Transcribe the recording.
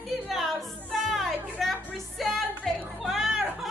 Love stark representing Skärholmen.